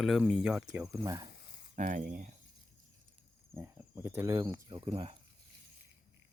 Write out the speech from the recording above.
เริ่มมียอดเขียวขึ้นมา อย่างเงี้ย นะครับมันก็จะเริ่มเขียวขึ้นมา